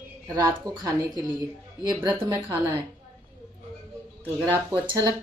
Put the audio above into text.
रात को खाने के लिए। ये व्रत में खाना है। तो अगर आपको अच्छा लगता।